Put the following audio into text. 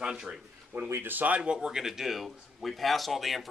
Country. When we decide what we're going to do, we pass all the information.